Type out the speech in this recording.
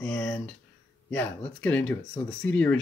And yeah, let's get into it. So the CD